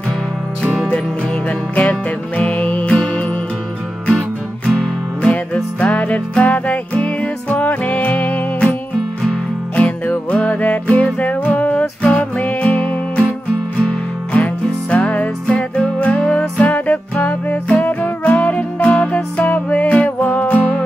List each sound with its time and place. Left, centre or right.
1.8 s music: left
4.6 s music: centre
5.3 s music: left
9.8 s music: centre